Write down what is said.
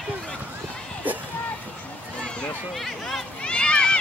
Vanessa.